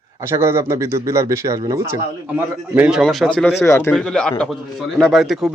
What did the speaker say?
আশা করা যায় আপনার বিদ্যুৎ বিল আর বেশি আসবে না, বুঝছেন? আমার মেইন সমস্যা ছিল হচ্ছে আর্থিং। 8টা পর্যন্ত চলে। না, বাড়িতে খুব।